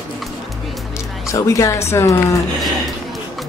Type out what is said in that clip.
So we got some.